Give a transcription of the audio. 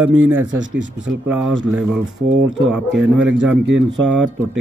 Mean SST special class level 4 आपके annual exam के अनुसार। तो।